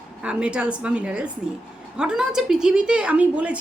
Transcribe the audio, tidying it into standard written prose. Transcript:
Metals বা minerals নিয়ে। ঘটনা হচ্ছে পৃথিবীতে আমি বলেছি।